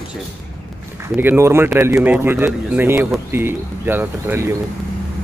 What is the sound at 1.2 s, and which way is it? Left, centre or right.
A man's voice, centre.